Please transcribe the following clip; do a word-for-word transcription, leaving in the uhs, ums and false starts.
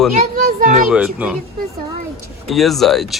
Я два Не видно. зайчика, я два зайчика. Є зайчик.